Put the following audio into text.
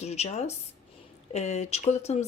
Oluşturacağız. Çikolatamızı